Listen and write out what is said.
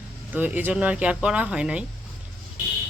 তো এই জন্য আর কি আর করা হয় নাই।